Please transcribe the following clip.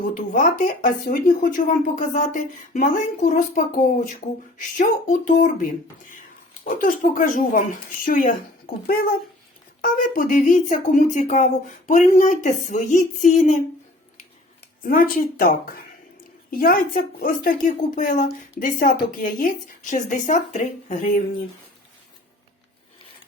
Готувати, а сьогодні хочу вам показати маленьку розпаковочку, що у торбі. Отож покажу вам, що я купила, а ви подивіться, кому цікаво, порівняйте свої ціни. Значить так, яйця ось такі купила, десяток яєць 63 гривні.